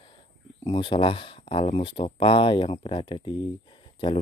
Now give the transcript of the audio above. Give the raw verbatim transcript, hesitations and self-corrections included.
Musola Al Mustafa yang berada di jalur.